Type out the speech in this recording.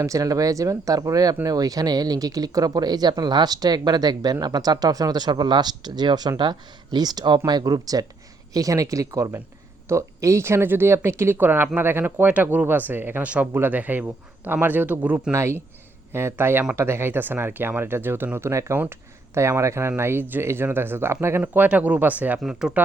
চ্যানেলটা পেয়ে যাবেন। তারপরে আপনি ওইখানে লিঙ্কে ক্লিক করার পরে এই যে আপনার লাস্টে একবারে দেখবেন আপনার চারটা অপশন মধ্যে সর্ব লাস্ট যে অপশনটা list of my group chat, এইখানে ক্লিক করবেন। তো এইখানে যদি আপনি ক্লিক করেন আপনার এখানে কয়টা গ্রুপ আছে এখানে সবগুলা দেখাইব। তো আমার যেহেতু গ্রুপ নাই তাই আমারটা দেখাইতেছে না আর কি, আমার এটা যেহেতু নতুন অ্যাকাউন্ট তাই আমার এখানে নাই, এই জন্য দেখাচ্ছে। তো আপনার এখানে কয়টা গ্রুপ আছে, আপনার টোটাল।